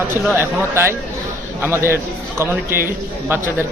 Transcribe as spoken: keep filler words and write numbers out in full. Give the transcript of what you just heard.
ছিল, এখনও তাই। আমাদের কমিউনিটি বাচ্চাদের।